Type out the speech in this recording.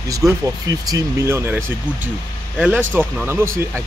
It's going for 50 million naira. It's a good deal. And let's talk now. I know say I.